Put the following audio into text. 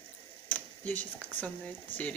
Я сейчас как сонная тетеря.